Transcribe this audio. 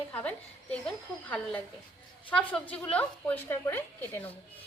খাবেন, দেখবেন খুব ভালো লাগবে। সব সবজিগুলো পরিষ্কার করে কেটে নেব।